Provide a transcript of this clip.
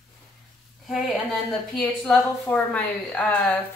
Okay, and then the pH level for my